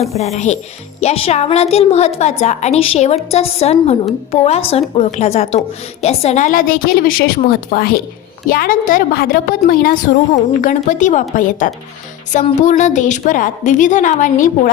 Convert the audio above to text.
संपणार आहे. या श्रावणातील महत्त्वाचा आणि शेवटचा सण म्हणून पोळा सण ओळखला जातो. या सणाला देखील विशेष महत्त्व आहे. यानंतर भाद्रपद महिना सुरू होऊन गणपती बाप्पा येतात. संपूर्ण देशभरात विविध नावांनी पोळा.